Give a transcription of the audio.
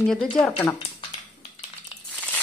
ചേർക്കണം.